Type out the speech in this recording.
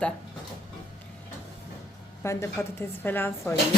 Ben de patatesi falan soyayım.